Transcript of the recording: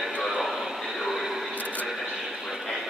A Lodi delle ore 11:35.